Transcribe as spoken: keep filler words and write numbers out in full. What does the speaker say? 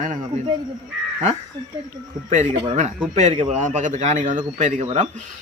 நாங்கள் ஆ குப்பை எரிக்க போகிறோம். வேணாம், குப்பை எரிக்க போகிறோம். பக்கத்து காணிக்கு வந்து குப்பை எரிக்க போகிறோம்.